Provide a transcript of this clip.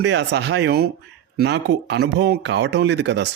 ఆ సహాయం నాకు అనుభవం కావటం లేదు కదా.